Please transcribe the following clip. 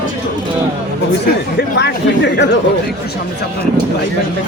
5 মিনিটে গেল।